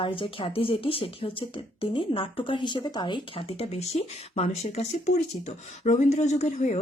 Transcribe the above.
যে খ্যাতি যেটি, সেটি হচ্ছে তিনি নাট্যকার হিসেবে তার এই খ্যাতিটা বেশি মানুষের কাছে পরিচিত। রবীন্দ্র যুগের হয়েও।